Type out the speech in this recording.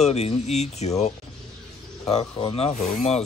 2019，塔河那河马。